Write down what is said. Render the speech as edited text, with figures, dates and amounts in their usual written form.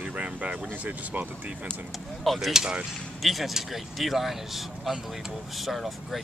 You ran back. What do you say just about the defense and their side? Defense is great. D-line is unbelievable. Started off a great.